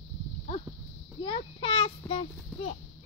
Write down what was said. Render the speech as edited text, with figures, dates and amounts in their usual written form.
Oh, you passed the stick.